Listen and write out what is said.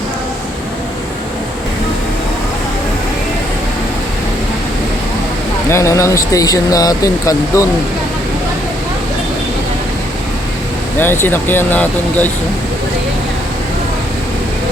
Yan, anong station natin? Candon. Yan, sinakyan natin, guys. Oh.